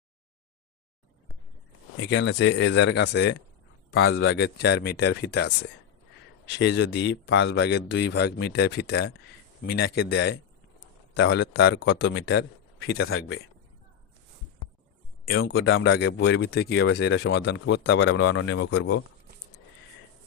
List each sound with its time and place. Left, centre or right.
2.0 s a man's voice: left
6.5 s speech: left
15.4 s speech: left